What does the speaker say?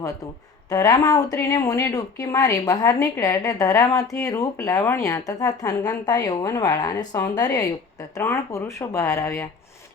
હતું. ધરામાં ઉતરીને મુનિ ડૂબકી મારી બહાર નીકળ્યા એટલે ધરામાંથી રૂપ લાવણ્ય તથા થનગનતા યૌવનવાળા અને સૌંદર્યયુક્ત ત્રણ પુરુષો બહાર આવ્યા.